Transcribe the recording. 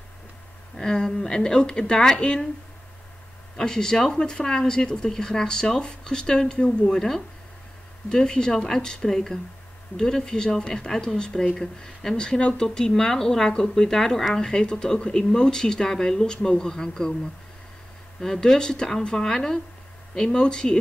En ook daarin, als je zelf met vragen zit of dat je graag zelf gesteund wil worden, durf jezelf uit te spreken. Durf jezelf echt uit te gaan spreken. En misschien ook dat die maanorakel ook weer daardoor aangeeft dat er ook emoties daarbij los mogen gaan komen. Durf ze te aanvaarden. Emotie.